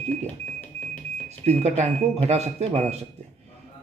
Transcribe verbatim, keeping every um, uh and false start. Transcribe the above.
ठीक है, स्पिन का टाइम को घटा सकते हैं, बढ़ा सकते हैं।